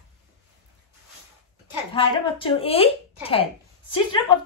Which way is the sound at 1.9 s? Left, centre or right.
Centre.